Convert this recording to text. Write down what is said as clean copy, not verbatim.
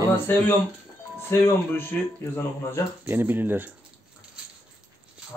Ama seviyorum bu işi. Ezan okunacak. Beni bilirler.